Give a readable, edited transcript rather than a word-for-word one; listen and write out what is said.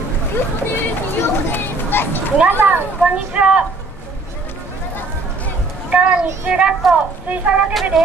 皆さんこんにちは。氷川西中学校吹奏楽部です。